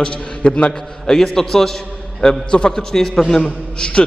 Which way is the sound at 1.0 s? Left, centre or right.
Centre.